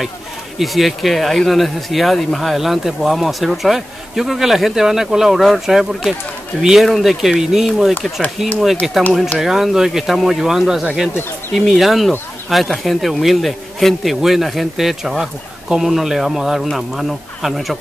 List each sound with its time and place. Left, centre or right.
0.6 s speech: centre